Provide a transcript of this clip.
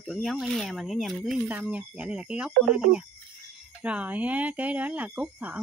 Chuẩn giống cả nhà mình cứ yên tâm nha. Dạ đây là cái gốc của nó cả nhà. Rồi ha, kế đến là cúc thọ.